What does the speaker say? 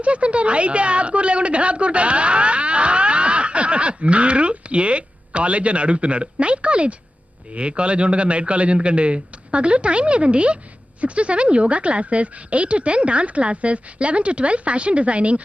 చేస్తుంటారు? అయితే ఆత్కూరు లేకుంటే ఘనాత్కూరు టైప్. మీరు ఏ కాలేజ్ అని అడుగుతున్నాడు. Night college. ఏ కాలేజ్ ఉండగా నైట్ కాలేజ్ ఎందుకండి? పగలు టైం లేదండి. 6 to 7 yoga classes, 8 to 10 dance classes, 11 to 12 fashion designing.